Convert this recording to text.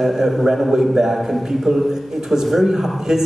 ran away back, and people, it was very, his